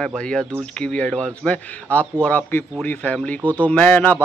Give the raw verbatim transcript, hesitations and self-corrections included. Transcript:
भैया दूज की भी एडवांस में आपको और आपकी पूरी फैमिली को। तो मैं ना।